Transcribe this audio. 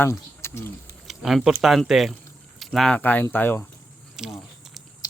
Ang importante, nakakain tayo. No.